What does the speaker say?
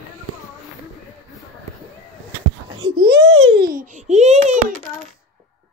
Yee! Yee!